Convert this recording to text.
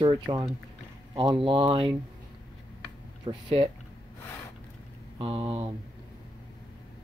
Search online for fit.